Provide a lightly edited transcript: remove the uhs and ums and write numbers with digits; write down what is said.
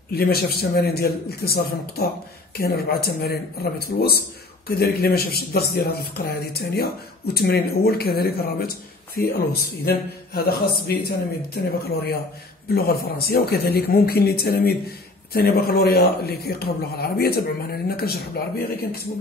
اللي ما شافش التمارين ديال الاتصال في النقطة كاين 4 تمارين، الرابط في الوصف، وكذلك اللي ما شافش الدرس ديال هذه الفقرة هذه الثانية والتمرين الأول كذلك الرابط في الوصف. إذا هذا خاص بتلاميذ الثانية بكالوريا باللغة الفرنسية، وكذلك ممكن للتلاميذ الثانية بكالوريا اللي كيقراو باللغة العربية تبعوا معنا، لأن كنشرحوا بالعربية غير كنكتبوا.